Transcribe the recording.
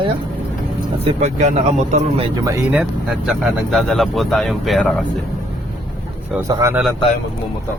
Kasi pagka nakamotor, medyo mainit at saka nagdadala po tayong pera kasi. So, saka na lang tayo magmumotor.